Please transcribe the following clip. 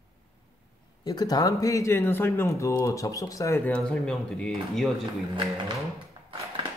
예, 그 다음 페이지에 있는 설명도 접속사에 대한 설명들이 이어지고 있네요.